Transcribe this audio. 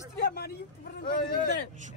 Mani.